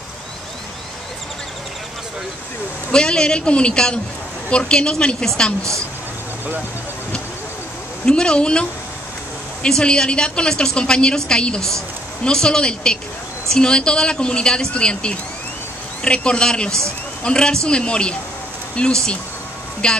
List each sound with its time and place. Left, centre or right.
2.9 s a woman's voice: centre
8.0 s a woman's voice: centre